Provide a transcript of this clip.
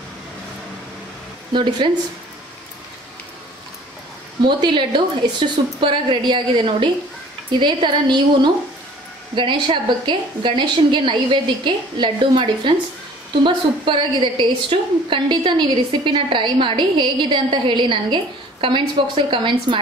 ನೋಡಿ ಫ್ರೆಂಡ್ಸ್, ಮೋತಿ ಲಡ್ಡು ಎಷ್ಟು ಸೂಪರಾಗಿ ರೆಡಿಯಾಗಿದೆ ನೋಡಿ. ಇದೇ ಥರ ನೀವೂ ಗಣೇಶ ಹಬ್ಬಕ್ಕೆ ಗಣೇಶನಿಗೆ ನೈವೇದ್ಯಕ್ಕೆ ಲಡ್ಡು ಮಾಡಿ ಫ್ರೆಂಡ್ಸ್. ತುಂಬ ಸೂಪರಾಗಿದೆ ಟೇಸ್ಟು. ಖಂಡಿತ ನೀವು ರೆಸಿಪಿನ ಟ್ರೈ ಮಾಡಿ ಹೇಗಿದೆ ಅಂತ ಹೇಳಿ ನನಗೆ ಕಮೆಂಟ್ಸ್ ಬಾಕ್ಸಲ್ಲಿ ಕಮೆಂಟ್ಸ್ ಮಾಡಿ.